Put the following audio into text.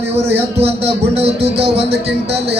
ಇವರು ಎತ್ತುವಂತ ಗುಂಡದ ತೂಕ 1 ಕ್ವಿಂಟಲ್.